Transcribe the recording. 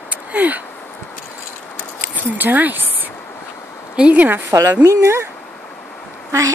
Nice. Are you gonna follow me now? I